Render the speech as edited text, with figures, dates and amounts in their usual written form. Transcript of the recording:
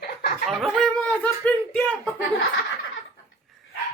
अगं बाई, माझा पिंट्या.